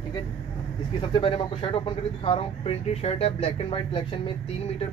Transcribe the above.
ठीक है जी। इसकी सबसे पहले मैं आपको शर्ट ओपन करके दिखा रहा हूँ। प्रिंटेड शर्ट है, black and white collection में, 3 मीटर।